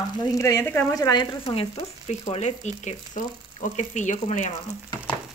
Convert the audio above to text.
Los ingredientes que vamos a echar adentro son estos: frijoles y queso, o quesillo como le llamamos.